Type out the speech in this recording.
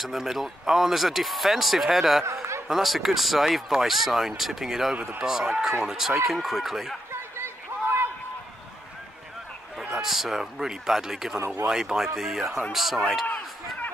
In the middle. Oh, and there's a defensive header, and that's a good save by Sohn, tipping it over the bar. Side corner taken quickly. But that's really badly given away by the home side.